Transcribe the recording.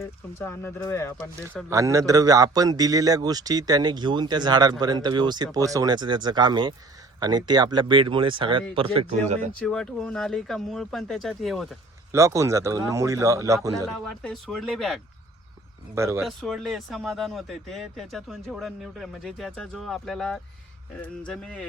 तुमचं अन्नद्रव्य आहे, आपण बेसल अन्नद्रव्य आपण दिलेल्या गोष्टी त्याने घेऊन त्या झाडांपर्यंत व्यवस्थित पोहोचवण्याचं त्याचं काम आहे आणि ते आपल्या बेडमुळे सगळ्यात परफेक्ट होऊन जातं. जमीन चिवट होऊन आली का मूळ पण त्याच्यात हे होतं. लॉक होऊन जातं, मुळी लॉक होऊन जातं. आपल्याला वाटतंय सोडले बॅग. सोडले समाधान होते ते. त्याच्यातून जेवढा न्यूट्र म्हणजे त्याचा जो आपल्याला जमीन.